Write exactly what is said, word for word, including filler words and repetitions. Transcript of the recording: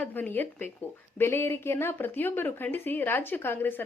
ಧ್ವನಿ ಎತ್ತಬೇಕು. ಬೆಲೆ ಏರಿಕೆಯನ್ನ ಪ್ರತಿಯೊಬ್ಬರು ಖಂಡಿಸಿ ರಾಜ್ಯ ಕಾಂಗ್ರೆಸ್.